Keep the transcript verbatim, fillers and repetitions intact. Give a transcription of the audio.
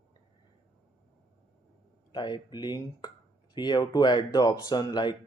Type link. We have to add the option like.